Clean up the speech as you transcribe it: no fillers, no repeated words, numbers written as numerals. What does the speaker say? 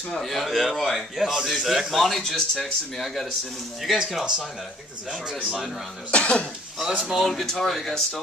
Yeah. Yeah. Leroy. Yes. Oh, dude, exactly. Monty just texted me. I gotta send him that. You guys can all sign that. I think there's a Sharpie line around there somewhere. Oh, that's my old guitar that got stolen.